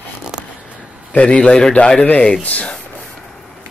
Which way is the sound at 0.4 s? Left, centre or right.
Centre.